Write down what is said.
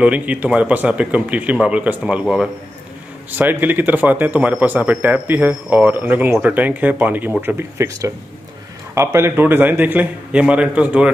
Flooring की तो हमारे पास यहाँ पे कम्प्लीटली मार्बल का इस्तेमाल हुआ हुआ है। साइड गली की तरफ आते हैं तो हमारे पास यहाँ पे टैप भी है और underground water tank है, पानी की मोटर भी फिक्स्ड है। आप पहले डोर डिज़ाइन देख लें। ये हमारा एंट्रेंस डोर है।